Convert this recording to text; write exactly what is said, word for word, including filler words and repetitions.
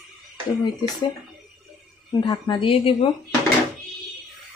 তো হইতেছে, ঢাকনা দিয়ে দিব।